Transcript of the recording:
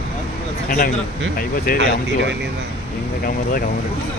ஏண்டா இப்போ சரி அமுத்து. வேண்டியதுதான். எங்கே கமர் தான் கமரு.